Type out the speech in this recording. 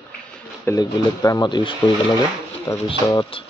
বেলেগ বেলেগ টাইমত ইউজ কৰিব লাগে। তাৰপিছত।